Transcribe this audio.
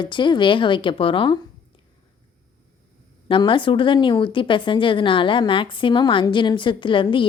வச்சு வேக வைக்க போகிறோம். நம்ம சுடுதண்ணி ஊற்றி பிசைஞ்சதுனால மேக்ஸிமம் 5 நிமிஷத்துலேருந்து